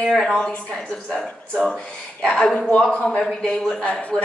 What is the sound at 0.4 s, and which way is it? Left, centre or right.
A woman's voice, centre.